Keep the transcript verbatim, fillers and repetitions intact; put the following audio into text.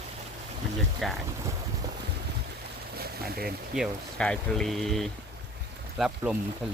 บรรยากาศ มาเดินเที่ยวชายทะเล รับลมทะเล